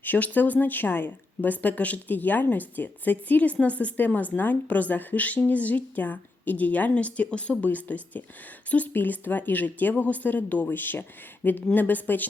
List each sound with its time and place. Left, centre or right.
0.0 s speech: left